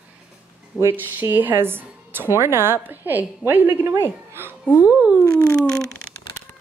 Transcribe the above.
which she has torn up. Hey, why are you looking away? Ooh.